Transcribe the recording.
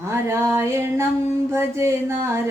നാരായണം ഭജേ.